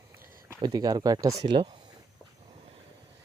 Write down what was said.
ওইদিকে আর কয়েকটা ছিল।